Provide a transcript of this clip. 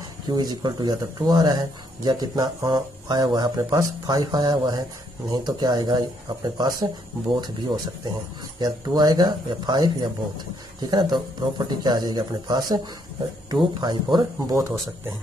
Q is equal to या तो 2 आ रहा है या कितना आया हुआ है अपने पास 5 आया हुआ है, नहीं तो क्या आएगा अपने पास बोथ भी हो सकते हैं, या 2 आएगा या 5 या बोथ, ठीक है ना। तो प्रॉपर्टी क्या आ जाएगी अपने पास 2, 5 और बोथ हो सकते हैं।